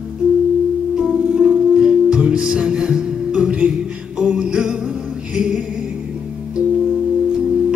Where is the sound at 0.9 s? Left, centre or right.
Centre.